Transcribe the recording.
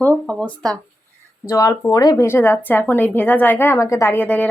অবস্থা, জল পড়ে ভেসে যাচ্ছে। এখন এই ভেজা জায়গায় আমাকে দাঁড়িয়ে দাঁড়িয়ে।